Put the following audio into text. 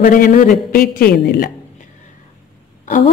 ഇവിടെ ഞാനത് റിപ്പീറ്റ് ചെയ്യുന്നില്ല. അപ്പോൾ.